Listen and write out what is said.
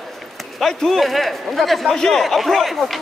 라이트. 다시 앞으로.